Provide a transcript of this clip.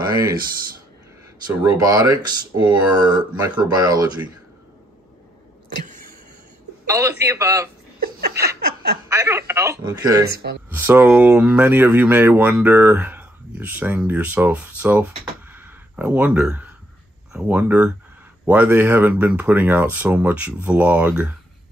Nice. So robotics or microbiology? All of the above. I don't know. Okay. So many of you may wonder, you're saying to yourself, self, I wonder why they haven't been putting out so much vlog.